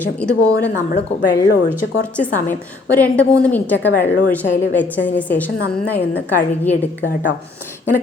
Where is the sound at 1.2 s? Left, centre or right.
Left.